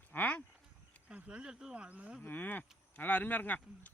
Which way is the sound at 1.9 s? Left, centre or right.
Right.